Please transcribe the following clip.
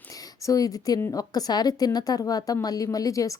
So ఇది ఒక్కసారి తిన్న తర్వాత మళ్ళీ మళ్ళీ.